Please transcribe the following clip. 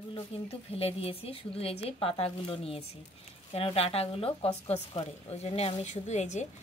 এগুলো কিন্তু ফেলে দিয়েছি, শুধু এই যে পাতাগুলো নিয়েছি, কেন ডাঁটাগুলো কসকস করে, ওই জন্য আমি শুধু এই যে।